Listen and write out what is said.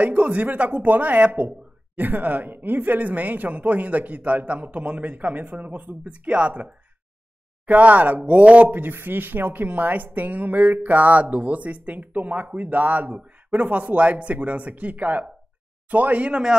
Inclusive, ele tá culpando a Apple. Infelizmente, eu não tô rindo aqui, tá? Ele tá tomando medicamento, fazendo consulta com o psiquiatra. Cara, golpe de phishing é o que mais tem no mercado. Vocês têm que tomar cuidado. Quando eu faço live de segurança aqui, cara, só ir na minha